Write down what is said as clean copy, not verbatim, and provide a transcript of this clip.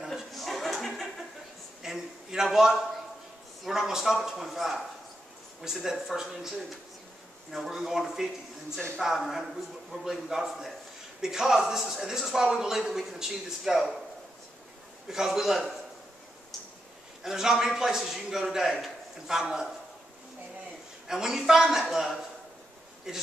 Don't you? All right. And you know what? We're not going to stop at 25. We said that at the first meeting too. You know, we're going to go on to 50, and then 75, and 100. We're believing God for that. Because this is why we believe that we can achieve this goal. Because we love you. And there's not many places you can go today and find love. Amen. And when you find that love, it just